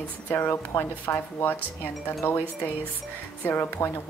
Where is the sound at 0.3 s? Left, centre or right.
Left.